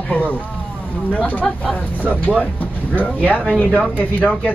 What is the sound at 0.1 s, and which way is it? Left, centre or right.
Speech, left.